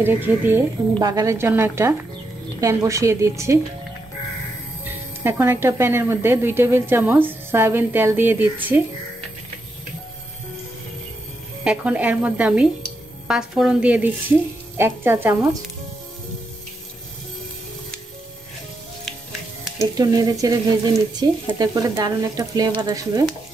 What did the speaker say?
রেখে দিয়ে আমি বাগারের জন্য একটা প্যান বসিয়ে দিচ্ছি। এখন একটা প্যানের মধ্যে 2 টেবিল চামচ সয়াবিন তেল দিয়ে দিচ্ছি। এখন এর মধ্যে আমি পাঁচফোড়ন দিয়ে দিচ্ছি 1 চা চামচ। একটু নেড়ে চেড়ে ভেজে নিচ্ছি, এতে করে দারুণ একটা ফ্লেভার আসবে।